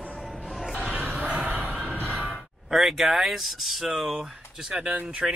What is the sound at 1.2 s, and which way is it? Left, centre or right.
Music, centre.